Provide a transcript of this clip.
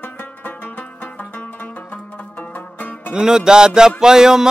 نو دا د پیوم.